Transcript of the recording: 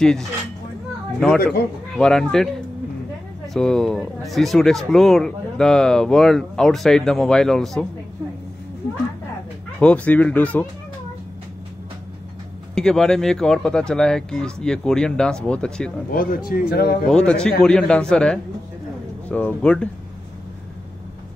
Is not warranted. So she should explore the world outside the mobile also. Hope she will do so. के बारे में एक और पता चला है कि ये कोरियन डांस बहुत अच्छी, बहुत अच्छी, बहुत अच्छी कोरियन डांसर है। So good.